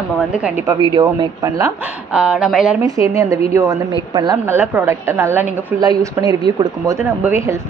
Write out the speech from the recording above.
நம்ம வந்து கண்டிப்பாக வீடியோவை மேக் பண்ணலாம். நம்ம எல்லாருமே சேர்ந்து அந்த வீடியோவை வந்து மேக் பண்ணலாம். நல்ல ப்ராடக்ட்டை நல்லா நீங்கள் ஃபுல்லாக யூஸ் பண்ணி ரிவ்யூ கொடுக்கும்போது ரொம்பவே ஹெல்ப்.